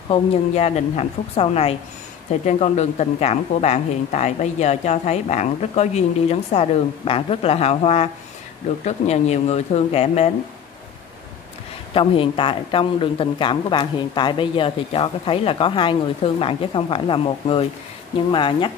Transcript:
Hôn nhân gia đình hạnh phúc sau này. Thì trên con đường tình cảm của bạn hiện tại bây giờ cho thấy bạn rất có duyên đi đến xa đường, bạn rất là hào hoa, được rất nhiều người thương kẻ mến. Trong hiện tại, trong đường tình cảm của bạn hiện tại bây giờ thì cho có thấy là có hai người thương bạn chứ không phải là một người. Nhưng mà nhắc.